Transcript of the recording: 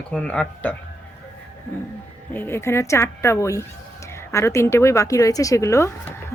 এখন 8টা। এখানে হচ্ছে 8টা বই, আরও 3টে বই বাকি রয়েছে, সেগুলো।